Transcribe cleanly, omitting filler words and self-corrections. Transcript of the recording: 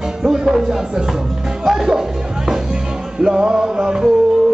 Louis Culture says so. I go. Long ago.